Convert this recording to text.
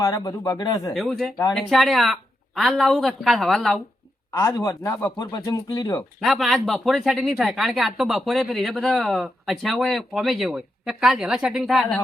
મારે બધું બગડે છે. એવું છે? તાણે. એક સાડે હાલ લાવું કે કાલ હવાર લાવું? આજ હોદના બપોર પછી મોકલી દો. ના, પણ આજ બપોરે સેટિંગ નહીં થાય, કારણ કે આજ તો બપોરે પેલી બધા અચ્છા હોય, કોમે જે હોય, એ કાલ વહેલા સેટિંગ થાય.